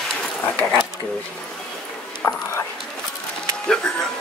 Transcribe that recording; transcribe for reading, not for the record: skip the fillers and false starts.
A cagar, quiero decir. Ay.